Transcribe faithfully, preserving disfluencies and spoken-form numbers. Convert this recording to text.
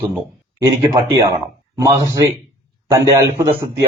തിന്നു. എനിക്ക് പട്ടിയാകണം. മഹർഷി തന്റെ അത്ഭുത സിദ്ധി.